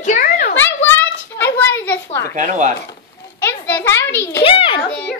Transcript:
Journal. My watch. I wanted this watch. What kind of watch? It's this. I already knew about this.